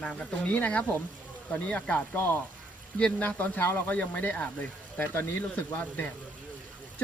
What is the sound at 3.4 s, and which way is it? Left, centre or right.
Speech, left.